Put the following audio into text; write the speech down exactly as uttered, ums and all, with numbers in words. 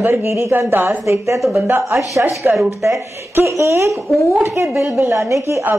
गिरी का अंदाज देखता है तो बंदा अश अश कर उठता है कि एक ऊंट के बिल बिलाने की।